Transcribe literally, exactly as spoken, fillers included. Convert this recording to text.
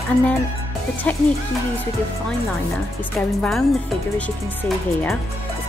And then the technique you use with your fine liner is going round the figure, as you can see here. It's